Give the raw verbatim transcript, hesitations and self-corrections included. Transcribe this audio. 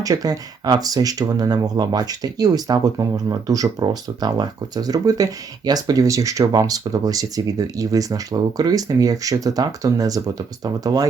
Бачити все, що вона не могла бачити. І ось так от ми можемо дуже просто та легко це зробити. Я сподіваюся, що вам сподобалося це відео і ви знайшли його корисним. І якщо це так, то не забудьте поставити лайк.